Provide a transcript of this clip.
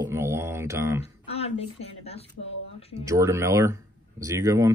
In a long time. I'm not a big fan of basketball watching. Jordan Miller. Is he a good one?